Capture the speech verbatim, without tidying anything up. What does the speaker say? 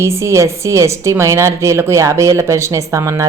BC, SC, ST, మైనారిటీలకు యాభై ఏళ్ల పెన్షన్ ఇస్తామన్నారు.